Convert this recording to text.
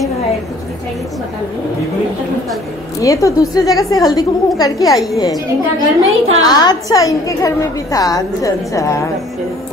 ये तो दूसरे जगह से हल्दी कुमकुम करके आई है। इनका घर में ही था। अच्छा, इनके घर में भी था। अच्छा अच्छा।